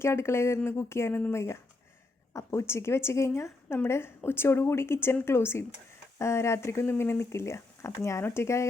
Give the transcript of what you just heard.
എനിക്ക് അടുക്കളയിൽ ഇരുന്ന് കുക്ക് ചെയ്യാനൊന്നും വയ്യ. അപ്പോൾ ഉച്ചയ്ക്ക് വെച്ച് കഴിഞ്ഞാൽ നമ്മുടെ ഉച്ചയോട് കൂടി കിച്ചൺ ക്ലോസ് ചെയ്യും. രാത്രിക്കൊന്നും പിന്നെ നിൽക്കില്ല. അപ്പം ഞാൻ ഒറ്റയ്ക്കായ.